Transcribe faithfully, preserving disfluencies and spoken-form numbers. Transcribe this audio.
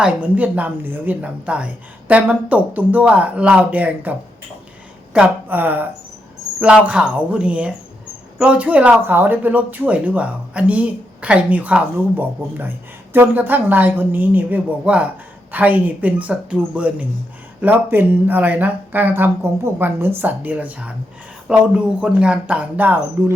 เหมือนเวียดนามเหนือเวียดนามใต้ แต่มันตกตรงที่ว่าลาวแดงกับ กับเอ่อ ลาวขาวพวกนี้ เราช่วยลาวขาวได้ไปรบช่วยหรือเปล่า อันนี้ใครมีความรู้บอกผมหน่อย จนกระทั่งนายคนนี้นี่ไปบอกว่าไทยนี่เป็นศัตรูเบอร์หนึ่ง แล้วเป็นอะไรนะ การกระทำของพวกมันเหมือนสัตว์เดรัจฉาน เราดูคนงานต่างด้าวดู